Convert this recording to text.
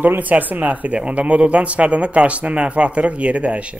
Modulun içərisi mənfidir. Onda moduldan çıxardanda qarşısına mənfi atırıq, yeri dəyişir.